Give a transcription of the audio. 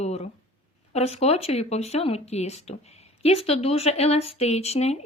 Розкочую по всьому тісту. Тісто дуже еластичне.